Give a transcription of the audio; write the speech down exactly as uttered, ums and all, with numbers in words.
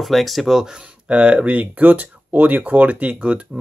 Flexible, uh, really good audio quality, good.